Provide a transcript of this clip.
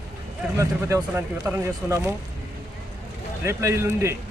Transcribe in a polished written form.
తిరుమల తిరుపతి దేవస్థానానికి వితరణ చేస్తున్నాము. రేపుల నుండి.